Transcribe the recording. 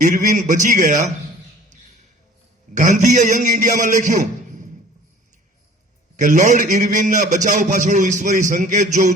Irwin બચી ગયા. ગાંધીએ યંગ ઇન્ડિયામાં લખ્યું કે લોર્ડ ઇરવિનના બચાવ પાછળ હું ઈશ્વરી સંકેત જોઉં.